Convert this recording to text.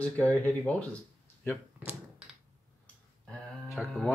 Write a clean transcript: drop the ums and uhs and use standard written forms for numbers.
Just go heavy bolters. Yep. Chuck the